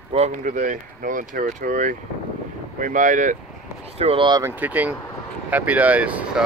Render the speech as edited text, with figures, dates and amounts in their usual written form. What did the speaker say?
Welcome to the Northern Territory. We made it, still alive and kicking. Happy days.